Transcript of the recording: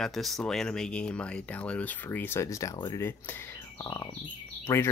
Got this little anime game I downloaded. It was free, so I just downloaded it. Raider.